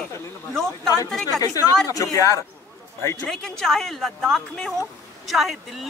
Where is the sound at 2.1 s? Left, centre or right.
Left.